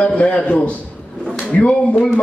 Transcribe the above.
नया जोश। यो मूल।